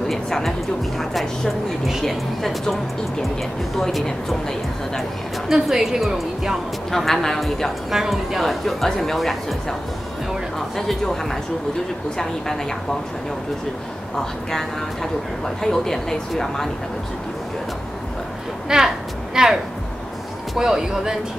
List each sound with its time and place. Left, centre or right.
0.1 s a woman's voice: centre
5.5 s a woman's voice: centre
6.9 s a woman's voice: centre
7.9 s a woman's voice: centre
10.8 s a woman's voice: centre
14.1 s a woman's voice: centre
18.7 s a sound: centre
20.5 s speech: centre